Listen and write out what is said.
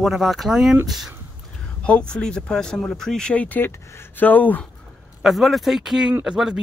One of our clients. Hopefully the person will appreciate it. So as well as be